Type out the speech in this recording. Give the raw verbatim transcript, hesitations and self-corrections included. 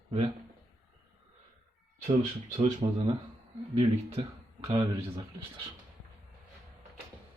Ve çalışıp çalışmadığına birlikte karar vereceğiz arkadaşlar.